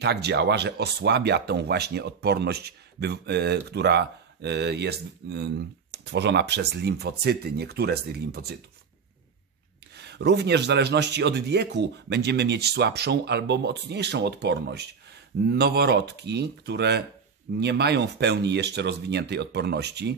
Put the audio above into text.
Tak działa, że osłabia tą właśnie odporność, która jest tworzona przez limfocyty, niektóre z tych limfocytów. Również w zależności od wieku będziemy mieć słabszą albo mocniejszą odporność. Noworodki, które nie mają w pełni jeszcze rozwiniętej odporności,